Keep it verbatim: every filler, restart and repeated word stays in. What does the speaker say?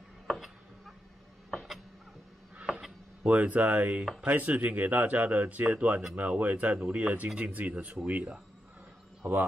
我也在拍视频给大家的阶段，有没有？我也在努力的精进自己的厨艺啦，好不好？